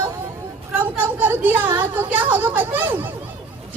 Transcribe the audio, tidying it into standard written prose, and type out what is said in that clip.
कम कम कर दिया तो क्या होगा पता है?